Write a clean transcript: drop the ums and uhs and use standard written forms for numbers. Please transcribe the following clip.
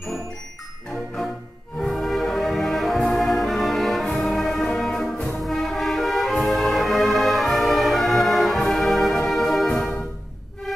(no speech)